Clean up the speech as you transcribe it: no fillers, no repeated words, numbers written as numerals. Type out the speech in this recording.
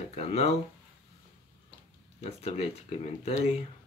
На канал, оставляйте комментарии.